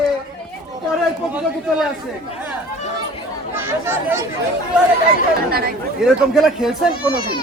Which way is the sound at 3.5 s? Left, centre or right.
Centre.